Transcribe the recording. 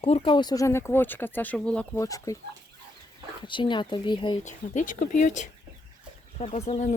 Курка ось уже не квочка, ця, що була квочкою. Каченята бігають, водичку п'ють. Треба зелену.